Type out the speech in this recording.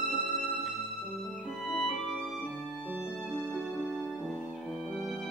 (no speech)